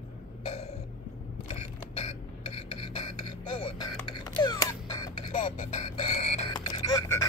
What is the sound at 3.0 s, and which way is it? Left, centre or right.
Music, left.